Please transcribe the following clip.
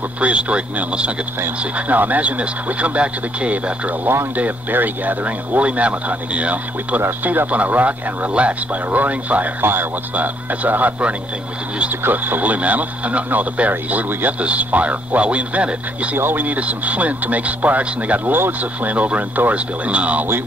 We're prehistoric men. Let's not get fancy. Now, imagine this. We come back to the cave after a long day of berry gathering and woolly mammoth hunting. Yeah. We put our feet up on a rock and relax by a roaring fire. Fire, what's that? That's a hot burning thing we can use to cook. The woolly mammoth? No, the berries. Where'd we get this fire? Well, we invent it. You see, all we need is some flint to make sparks, and they got loads of flint over in Thor's village. No, we